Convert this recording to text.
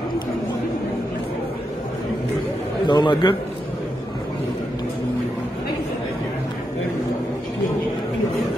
No, not good.